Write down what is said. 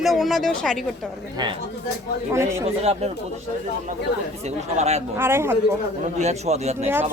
ওড়না দিয়েও শাড়ি করতে পারবেন। হ্যাঁ, এবছরে আপনার 25 সালে যে ওড়নাগুলো করতেছে, এগুলো সব 2.5 হাত বহর। 2.5 হাত বহর। কোনো 2 হাত 2.25 হাত নাই, সব।